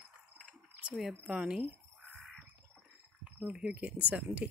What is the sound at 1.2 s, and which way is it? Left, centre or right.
Speech, centre.